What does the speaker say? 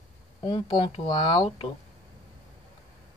Um ponto alto.